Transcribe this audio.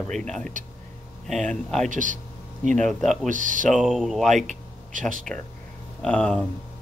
Every night. And I just, that was so like Chester.